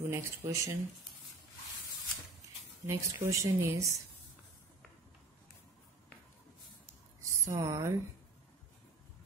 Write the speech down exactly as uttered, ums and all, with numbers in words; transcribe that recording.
Next question. Next question is solve.